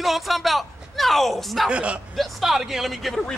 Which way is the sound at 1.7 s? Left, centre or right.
Centre.